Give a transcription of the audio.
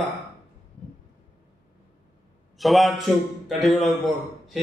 সবার চোখ কাটিগড়ার উপর। সেই।